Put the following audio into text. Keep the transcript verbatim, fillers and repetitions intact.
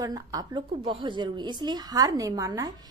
करना आप लोग को बहुत जरूरी है, इसलिए हार नहीं मानना है।